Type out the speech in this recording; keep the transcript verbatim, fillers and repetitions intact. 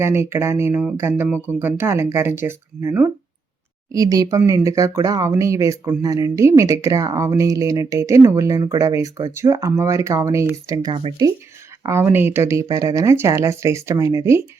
కానీ ఇక్కడ నేను గంధము కుంకుమతో అలంకారం చేసుకుంటున్నాను. ఈ దీపం నిండుగా కూడా ఆవు నెయ్యి వేసుకుంటున్నానండి. మీ దగ్గర ఆవు నెయ్యి లేనట్టయితే నువ్వుల నూనె కూడా వేసుకోవచ్చు. అమ్మవారికి ఆవు నెయ్యి ఇష్టం కాబట్టి ఆవు నెయ్యితో దీపారాధన చాలా శ్రేష్టమైనది.